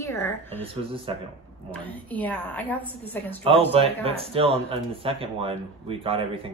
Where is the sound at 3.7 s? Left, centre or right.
Centre.